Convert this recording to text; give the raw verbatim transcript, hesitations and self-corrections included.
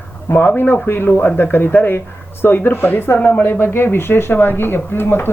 ಮಾವಿನ ಹುಯಿಲು ಅಂತ ಕರೀತಾರೆ. ಸೊ ಇದ್ರ ಪರಿಸರಣ ಮಳೆ ಬಗ್ಗೆ ವಿಶೇಷವಾಗಿ ಏಪ್ರಿಲ್ ಮತ್ತು.